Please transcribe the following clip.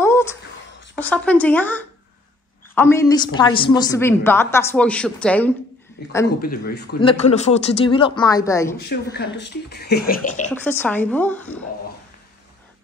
What's happened here? I mean, this place must have been bad. That's why it shut down. It could be the roof, couldn't it? And they couldn't afford to do it up, maybe. Silver candlestick. Look at the table.